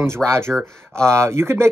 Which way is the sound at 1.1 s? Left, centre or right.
Right.